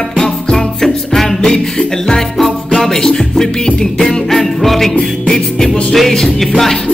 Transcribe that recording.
Of concepts and lead a life of garbage, repeating them and rotting. It was strange if life.